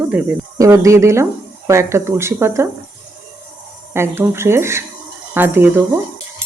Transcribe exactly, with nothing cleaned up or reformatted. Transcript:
দেবেন। এবার দিয়ে দিলাম কয়েকটা তুলসী পাতা, একদম ফ্রেশ, আর দিয়ে দেবো।